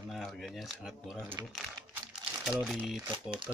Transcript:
Karena harganya sangat murah bro. Kalau di toko.